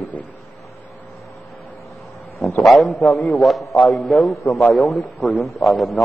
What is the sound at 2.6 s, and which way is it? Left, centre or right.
A man's voice, centre.